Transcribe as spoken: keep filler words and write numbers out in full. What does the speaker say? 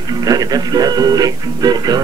Когда с тобой.